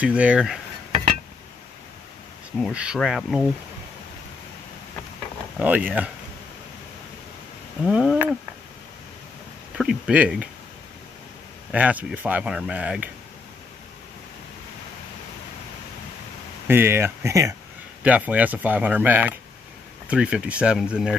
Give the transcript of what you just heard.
To there. Some more shrapnel. Oh yeah. Pretty big. It has to be a 500 mag. Yeah, yeah, definitely. That's a 500 mag. 357's in there.